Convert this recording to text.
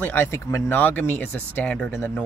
I think monogamy is a standard in the